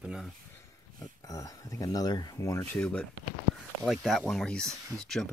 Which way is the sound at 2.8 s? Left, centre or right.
Centre.